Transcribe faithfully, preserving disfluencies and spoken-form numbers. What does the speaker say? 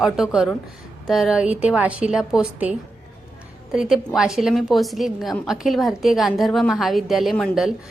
Auto करून. तर इथे वाशीला पोचते. तर इथे वाशीला मी पोचली. अखिल भारतीय गांधर्व महाविद्यालय मंडळ.